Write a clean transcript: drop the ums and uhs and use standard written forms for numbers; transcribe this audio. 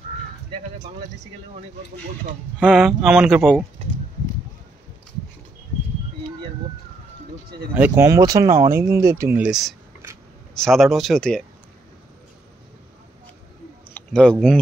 দেখা যায় বাংলাদেশে গেলে অনেক অল্প বোট পাবো। হ্যাঁ, আমানকে পাবো। ইন্ডিয়ার বোট ঢুকছে। আরে কম বছর না, অনেকদিন ধরে টিম লেস, 7-8 বছর হতে যায়। ধর গুণ।